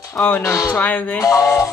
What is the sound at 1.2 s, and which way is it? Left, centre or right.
Speech, left.